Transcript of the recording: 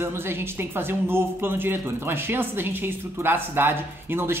Anos e a gente tem que fazer um novo plano diretor. Então a chance da gente reestruturar a cidade e não deixar